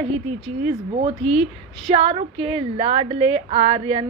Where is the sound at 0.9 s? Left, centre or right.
Centre.